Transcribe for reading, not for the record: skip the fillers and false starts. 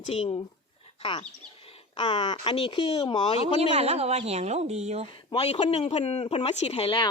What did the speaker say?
ริงค่ะ อันนี้คือหมออีกคนหนึ่ง แล้วก็ว่าแหงลงดีอยู่ หมออีกคนหนึ่งเพิ่นมาฉีดให้แล้ว